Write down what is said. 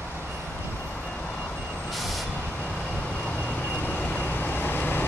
(no speech)